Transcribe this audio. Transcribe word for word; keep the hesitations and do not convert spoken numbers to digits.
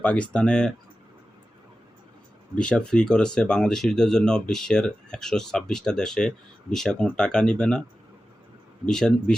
পাকিস্তানে visa free করেছে বাংলাদেশিদের জন্য। বিশ্বের একশো ছাব্বিশটা দেশে ভিসা কোনো টাকা নিবে না। ভিসা।